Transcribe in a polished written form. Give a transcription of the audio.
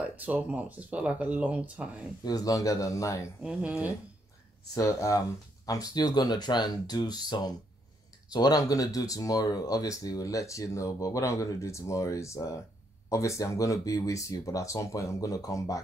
Like 12 months. It felt like a long time. It was longer than 9. Okay. So I'm still gonna try and do some. So what I'm gonna do tomorrow, obviously, we'll let you know. But what I'm gonna do tomorrow is, obviously, I'm gonna be with you, but at some point I'm gonna come back.